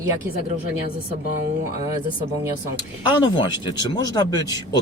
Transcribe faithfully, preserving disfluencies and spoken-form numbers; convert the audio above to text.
Jakie zagrożenia ze sobą, ze sobą niosą. A no właśnie, czy można być